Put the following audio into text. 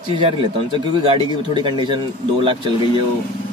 25,000 लेता हूँ उनसे, क्योंकि गाड़ी की भी थोड़ी कंडीशन 2 लाख चल गई है वो।